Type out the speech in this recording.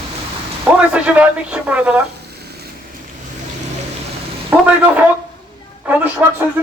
Bu mesajı vermek için buradalar. Bu megafon konuşmak sözü.